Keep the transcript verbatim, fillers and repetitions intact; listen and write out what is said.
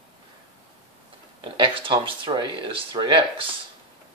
And x times three is three x.